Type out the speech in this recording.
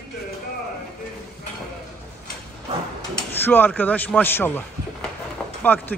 Şu arkadaş maşallah. Baktı.